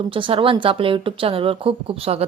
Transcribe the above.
तुमच्या सर्वांचं आपल्या यूट्यूब चॅनलवर खूप खूप स्वागत.